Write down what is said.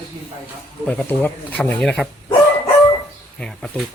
เปิดประตูก็ทำอย่างนี้นะครับ ประตู